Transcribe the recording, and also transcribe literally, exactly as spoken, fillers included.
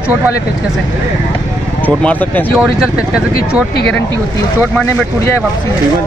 चोट वाले पेचकस है। चोट मार सकते हैं? ये ओरिजिनल पेचकस है कि चोट की गारंटी होती है, चोट मारने में टूट जाए वापसी है।